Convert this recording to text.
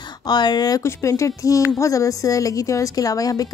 और कुछ प्रिंटेड थी, बहुत ज़बरदस्त लगी थी। और इसके अलावा यहाँ पे।